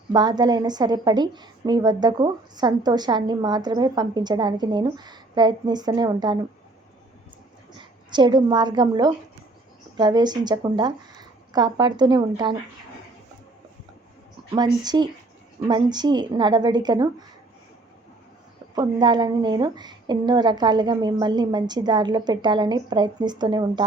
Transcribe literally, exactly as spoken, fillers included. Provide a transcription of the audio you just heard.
బాధలైనా సరే పడి మీ వద్దకు సంతోషాన్ని మాత్రమే పంపించడానికి నేను ప్రయత్నిస్తూనే ఉంటాను. చెడు మార్గంలో ప్రవేశించకుండా కాపాడుతూనే ఉంటాను. మంచి మంచి నడవడికను పొందాలని నేను ఎన్నో రకాలుగా మిమ్మల్ని మంచి దారిలో పెట్టాలని ప్రయత్నిస్తూనే ఉంటాను.